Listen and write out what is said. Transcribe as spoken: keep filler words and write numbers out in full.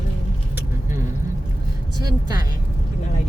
อื้อหือชื่นใจ กินอะไร